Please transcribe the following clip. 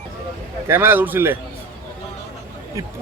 Camera చూసిలే.